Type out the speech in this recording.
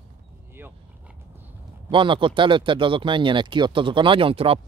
Jó. Vannak ott előtted, de azok menjenek ki, ott azok a nagyon.